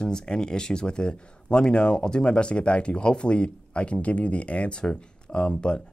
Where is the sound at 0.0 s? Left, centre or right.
Centre.